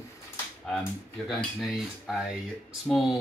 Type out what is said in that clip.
You're going to need a small